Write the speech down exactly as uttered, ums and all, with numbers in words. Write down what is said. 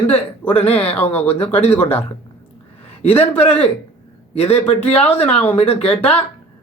என்று உடனே அவங்க கொஞ்சம் கடிந்து கொண்டார்கள். இதன் பிறகு எதை பற்றியாவது நான் உம்மிடம் கேட்டால்.